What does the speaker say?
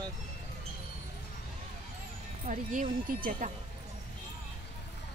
और ये उनकी जटा।